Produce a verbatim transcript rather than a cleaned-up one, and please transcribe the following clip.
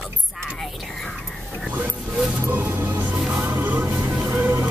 Outside.